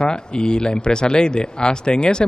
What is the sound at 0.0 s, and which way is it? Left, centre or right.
Speech, left.